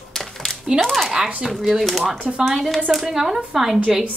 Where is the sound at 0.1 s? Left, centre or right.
Centre.